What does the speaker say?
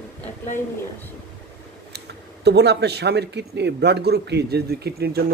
একলাই নিয়ে আসি। তো বোন, আপনার স্বামীর kidney blood group কি, যে কিডনির জন্য?